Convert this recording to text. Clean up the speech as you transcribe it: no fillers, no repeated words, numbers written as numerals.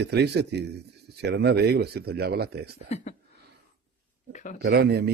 Triste, c'era una regola, si tagliava la testa. Però Neemia